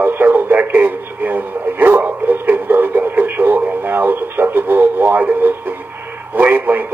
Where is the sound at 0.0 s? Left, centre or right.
Right.